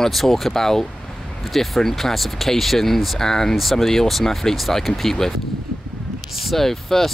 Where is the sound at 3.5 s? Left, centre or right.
Centre.